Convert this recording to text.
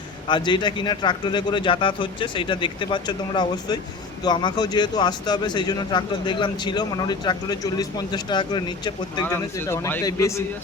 আর যেটা কিনা ট্রাক্টরে করে যাতায়াত হচ্ছে সেইটা দেখতে পাচ্ছ তোমরা অবশ্যই। তো আমাকেও যেহেতু আসতে হবে সেই জন্য ট্রাক্টর দেখলাম ছিল, মোটামুটি ট্রাক্টরে 40-50 টাকা করে নিচ্ছে প্রত্যেকজনের, সেটা অনেকটাই বেশি।